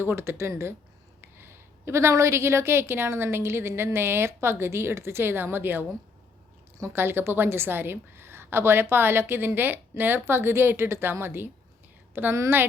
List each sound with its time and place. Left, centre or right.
0.0 s a woman's voice: right
6.9 s a woman's voice: right